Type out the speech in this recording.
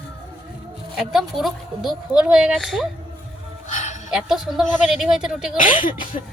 একদম পুরো দু খোল হয়ে গেছে। এত সুন্দরভাবে রেডি হয়েছে রুটিগুলো।